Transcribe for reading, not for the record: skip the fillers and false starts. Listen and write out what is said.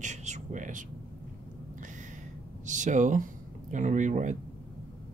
Squares. So I'm gonna rewrite.